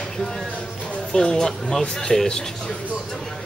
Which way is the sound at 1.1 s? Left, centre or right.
Centre.